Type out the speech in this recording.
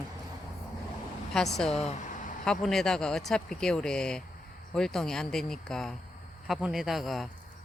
파서 화분에다가 어차피 겨울에 월동이 안 되니까 화분에다가.